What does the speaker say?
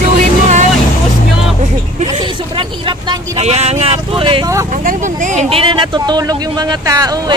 Videohin mo ha, i-post nyo. Kasi sobrang hirap na ang ginawa. Kaya nga po eh. Hanggang doon din. Hindi na natutulog yung mga tao eh.